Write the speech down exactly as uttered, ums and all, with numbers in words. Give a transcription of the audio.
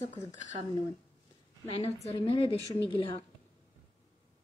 Deg uxxam-nwen. Meɛna ur teẓrim ara d acu mi yelha.